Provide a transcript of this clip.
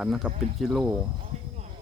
นะครับเป็นกิโล